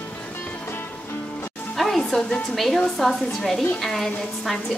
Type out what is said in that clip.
Alright, so the tomato sauce is ready and it's time to